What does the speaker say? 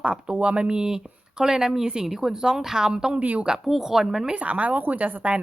ปรับตัวมันมีเขาเลยนะมีสิ่งที่คุณต้องทำต้องดีลกับผู้คนมันไม่สามารถว่าคุณจะ stand.